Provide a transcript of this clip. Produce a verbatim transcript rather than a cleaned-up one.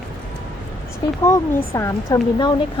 Schiphol มี สาม terminal นะคะ